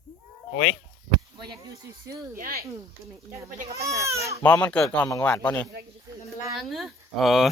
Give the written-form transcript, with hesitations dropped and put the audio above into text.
โอ้ย บ่อยากอยู่ซื่อๆ บ่ มันเกิดก่อนบักหวาดบ่นี่ นำหลัง เออ